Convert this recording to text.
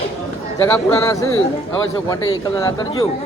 જગાપુરાના છે. અવશ્ય કોન્ટેક્ટ એકમના કરજો.